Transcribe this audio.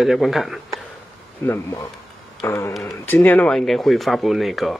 大家观看。那么，今天的话应该会发布那个。